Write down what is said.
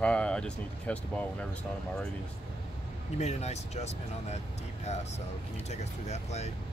High. I just need to catch the ball whenever it's thrown in my radius. You made a nice adjustment on that deep pass, so can you take us through that play?